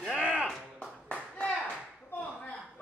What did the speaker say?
Yeah! Yeah! Come on now.